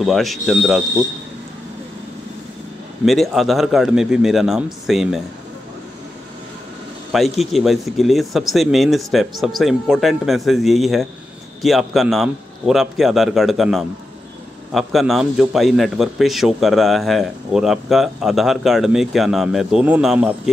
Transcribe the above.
सुभाष चंद्र राजपूत। मेरे आधार कार्ड में भी मेरा नाम सेम है। पाई की केवाईसी के लिए सबसे मेन स्टेप, सबसे इम्पोर्टेंट मैसेज यही है कि आपका नाम और आपके आधार कार्ड का नाम, आपका नाम जो पाई नेटवर्क पे शो कर रहा है और आपका आधार कार्ड में क्या नाम है, दोनों नाम आपके।